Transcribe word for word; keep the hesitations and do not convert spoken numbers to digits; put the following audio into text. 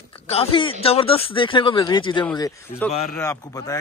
काफी जबरदस्त देखने को मिल रही है चीजें मुझे। तो इस बार आपको पता है।